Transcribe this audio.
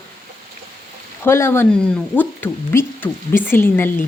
ಹೊಲವನ್ನು ಉತ್ತು ಬಿತ್ತು ಬಿಸಿಲಿನಲ್ಲಿ.